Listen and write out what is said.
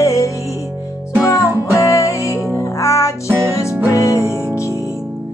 One way I just break it.